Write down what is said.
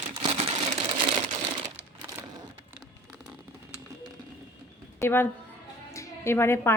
এবারে।